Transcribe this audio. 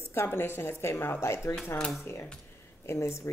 Combination has came out like 3 times here in this reading.